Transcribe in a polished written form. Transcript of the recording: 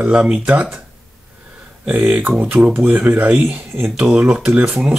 La mitad, como tú lo puedes ver ahí en todos los teléfonos.